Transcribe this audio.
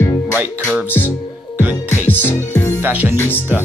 Right curves, good taste. Fashionista.